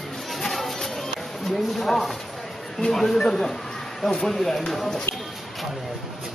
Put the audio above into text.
2 minute.